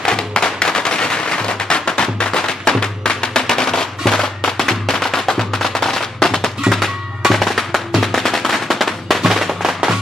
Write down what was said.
(no speech)